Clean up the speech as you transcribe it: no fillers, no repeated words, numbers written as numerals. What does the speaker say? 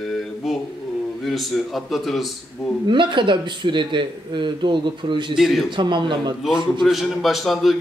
Bu virüsü atlatırız. Bu Ne kadar bir sürede dolgu projesini bir yıl. tamamlama Yani dolgu projenin başlandığı